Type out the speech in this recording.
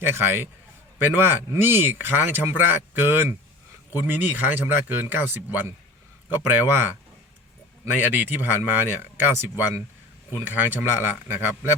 ก้ไข เป็นว่าหนี้ค้างชำระเกิน คุณมีหนี้ค้างชำระเกิน 90 วัน ก็แปลว่า ในอดีตที่ผ่านมาเนี่ย 90 วัน คุณค้างชำระละนะครับและ